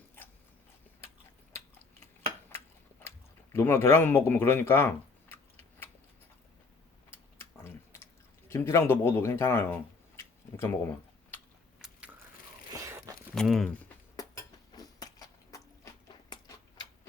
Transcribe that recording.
너무나 계란만 먹으면 그러니까 김치랑도 먹어도 괜찮아요. 이렇게 먹으면.